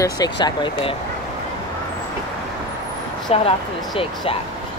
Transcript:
There's Shake Shack right there. Shout out to the Shake Shack.